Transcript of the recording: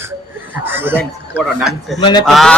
બધાને photo dance. મને તો.